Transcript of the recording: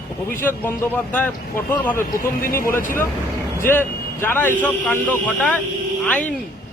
অভিষেক বন্দ্যোপাধ্যায় কঠোরভাবে প্রথম দিনই বলেছিল যে যারা এইসব কাণ্ড ঘটায় আইন